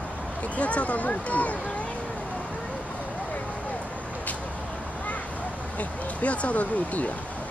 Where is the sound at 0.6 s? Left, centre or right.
Left.